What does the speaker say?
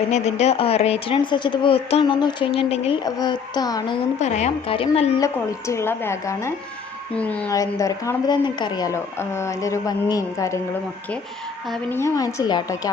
പിന്നെ ഇതിന്റെ റേറ്റിനനുസരിച്ച് ഇത് വേർത്താണോയെന്ന് വെച്ച് കഴിഞ്ഞിട്ടുണ്ടെങ്കിൽ വേർത്താണ് എന്ന് പറയാം. കാര്യം നല്ല ക്വാളിറ്റിയുള്ള ബാഗാണ്. എന്താ പറയുക, കാണുമ്പോൾ തന്നെ നിങ്ങൾക്കറിയാമല്ലോ അതിന്റെ ഒരു ഭംഗിയും കാര്യങ്ങളുമൊക്കെ. പിന്നെ ഞാൻ വാങ്ങിച്ചില്ല കേട്ടോ, എനിക്ക്.